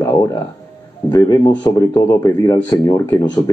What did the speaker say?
Ahora, debemos sobre todo pedir al Señor que nos dé